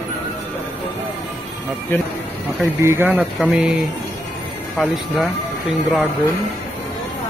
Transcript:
At yun, mga kaibigan, at kami palis na. Ito yung dragon.